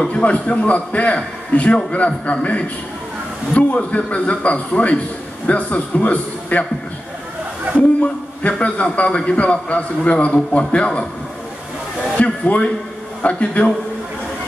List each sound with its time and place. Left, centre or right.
0.1 s a man's voice: left
8.0 s a man's voice: left
12.2 s a man's voice: left